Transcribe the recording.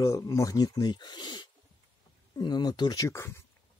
Магнитный моторчик.